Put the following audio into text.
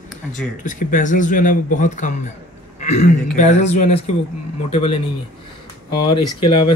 जी। तो इसके बेजल्स जो है ना वो बहुत कम है। बेजल्स जो है ना इसके वो मोटे वाले नहीं है। और इसके अलावा।